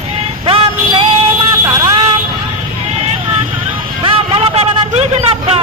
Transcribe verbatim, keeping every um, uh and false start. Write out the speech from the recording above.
বন্দে মাতরম। মমতা ব্যানার্জি জিন্দাবাদ।